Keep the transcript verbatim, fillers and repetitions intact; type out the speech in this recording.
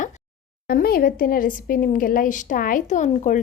ನಮ್ಮ ಇವತ್ತಿನ ರೆಸಿಪಿ ನಿಮಗೆಲ್ಲ ಇಷ್ಟ ಆಯಿತು ಅಂದ್ಕೊಳ್ತೀನಿ.